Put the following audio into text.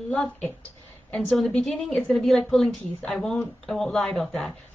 Love it. And so in the beginning, it's going to be like pulling teeth. I won't lie about that.